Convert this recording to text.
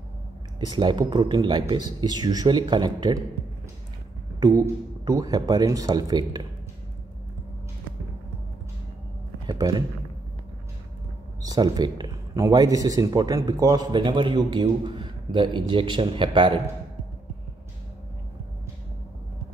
This lipoprotein lipase is usually connected to heparin sulfate. Heparin sulfate. Now why this is important? Because whenever you give the injection heparin,